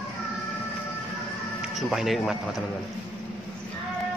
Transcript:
Sumpah ini nikmat banget teman-teman.